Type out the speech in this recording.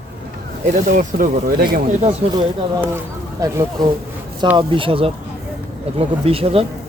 এটা তো আবার ছোট গরু, এটা কেমন? এটা ছোট, এটা দাম 1 লক্ষ চা 20,000, 1,20,000।